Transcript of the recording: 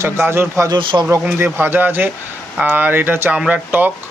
গাজর ফাজর সব রকম দিয়ে ভাজা আছে। আর এটা হচ্ছে আমড়ার টক।